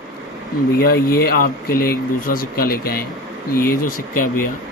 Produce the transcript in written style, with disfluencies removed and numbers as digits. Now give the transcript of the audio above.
भैया ये आपके लिए एक दूसरा सिक्का लेके आए हैं। ये जो सिक्का है भैया,